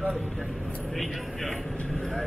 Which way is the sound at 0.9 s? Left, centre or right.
Centre.